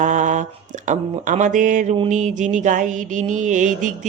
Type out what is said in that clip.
আমাদের উনি যিনি গাইড, ইনি এই দিক দিয়ে।